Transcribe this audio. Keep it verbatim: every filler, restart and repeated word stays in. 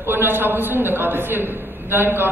Օրինաչափություն նկատեցի և դա իմ։